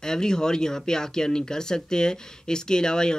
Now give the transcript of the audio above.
Every horror यहाँ पे आके अर्निंग कर सकते हैं। इसके अलावा यहाँ।